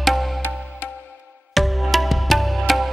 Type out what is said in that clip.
(no speech)